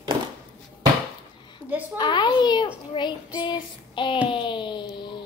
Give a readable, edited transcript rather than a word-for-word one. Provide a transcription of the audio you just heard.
This one, I rate this a